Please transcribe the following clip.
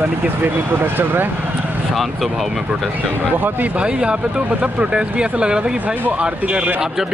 पता नहीं किस वे में प्रोटेस्ट चल रहा है, शांत स्वभाव में प्रोटेस्ट चल रहा है। बहुत ही भाई यहाँ पे तो मतलब प्रोटेस्ट भी ऐसा लग रहा था कि भाई वो आरती कर रहे हैं। आप जब